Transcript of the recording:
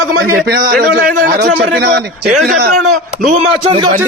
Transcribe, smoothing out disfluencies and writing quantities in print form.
నేను చెప్పినా ఆ రోజు చెప్పినా కానీ, ఏం చెప్పినా. చెప్పినావు నువ్వు? మా నువ్వు బండి.